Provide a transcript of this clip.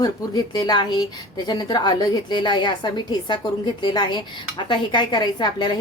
भरपूर घेतलेला आहे. त्याच्यानंतर आलं घेतलेलं आहे, असा मी ठेचा करून घेतलेला आहे. आता हे काय करायचं आपल्याला?